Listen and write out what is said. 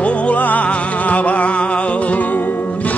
Volaba.